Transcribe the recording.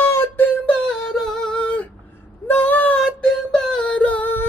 Nothing better, nothing better.